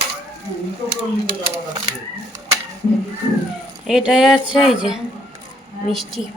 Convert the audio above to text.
এটাই আছে এই যে মিষ্টি।